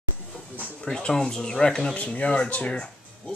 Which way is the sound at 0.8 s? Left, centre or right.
Centre.